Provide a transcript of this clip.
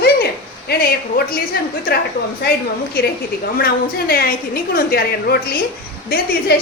ને એણે એક રોટલી છે ને કૂતરા હાટુ આમ સાઈડમાં મૂકી રાખી હતી કે હમણાં હું છે ને અહીંથી નીકળું ને ત્યારે એને રોટલી દેતી જઈશ.